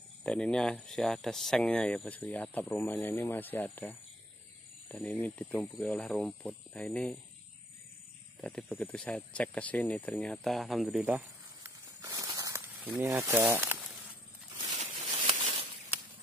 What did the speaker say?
Dan ini masih ada sengnya ya bosku ya, atap rumahnya ini masih ada. Dan ini ditumpuki oleh rumput. Nah ini tadi begitu saya cek ke sini ternyata alhamdulillah ini ada.